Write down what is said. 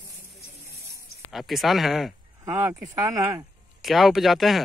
आप किसान हैं? हाँ, किसान हैं। क्या उपजाते हैं?